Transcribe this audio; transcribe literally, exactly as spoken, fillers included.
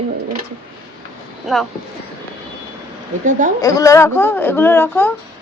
হয়ে গেছে, নাও। এটা দাও। এগুলো রাখো, এগুলো রাখো।